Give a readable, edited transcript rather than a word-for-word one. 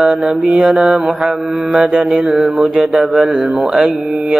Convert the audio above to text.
نبينا محمدا المجتبى المؤيد.